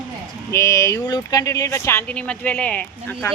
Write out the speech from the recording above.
ಏ, ಇವಳು ಉಟ್ಕೊಂಡಿರ್ಲಿಲ್ವ ಚಾಂದಿನಿ ಮದ್ವೆಲೆ?